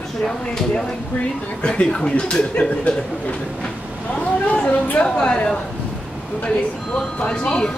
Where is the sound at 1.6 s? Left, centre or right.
Left.